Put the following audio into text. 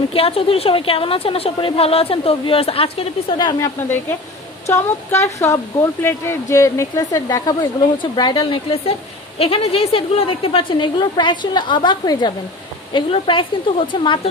কেয়া চৌধুরী, সবাই কেমন আছেন? আশা করি ভালো আছেন। তো ভিউয়ার্স, আজকের এপিসোডে আমি আপনাদেরকে চমৎকার সব গোল্ড প্লেটের যে নেকলেসের দেখাবো, এগুলো হচ্ছে ব্রাইডাল নেকলেসের। এখানে যেই সেটগুলো দেখতে পাচ্ছেন এগুলোর প্রাইস শুনলে অবাক হয়ে যাবেন। এগুলোর প্রাইস কিন্তু হচ্ছে মাত্র